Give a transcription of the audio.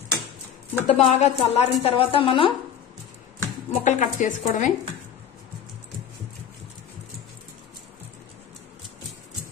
ముద్ద బాగా చల్లారిన తర్వాత మనం ముక్కలు కట్ చేసుకోవడమే.